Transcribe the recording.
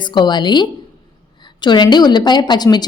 వేసుకోవాలి. చూడండి, ఉల్లిపాయ పచ్చిమిర్చి.